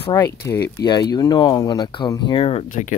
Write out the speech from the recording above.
Fright tape. Yeah, you know I'm gonna come here to get.